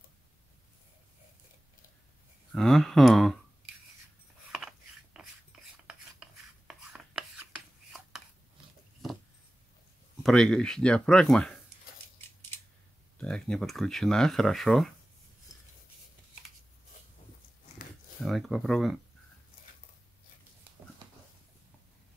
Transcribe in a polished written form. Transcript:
Ага. Прыгающая диафрагма. Так, не подключена, хорошо. Давай-ка попробуем.